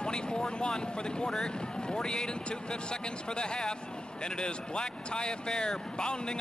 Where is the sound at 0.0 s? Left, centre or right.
Left.